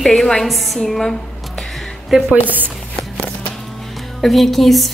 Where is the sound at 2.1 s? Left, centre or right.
Centre.